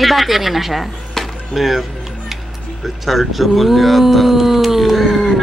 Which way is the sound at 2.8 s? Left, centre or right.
Centre.